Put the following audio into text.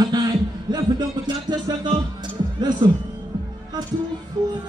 9. Left it down, we can't test them now. Listen. I 2 4.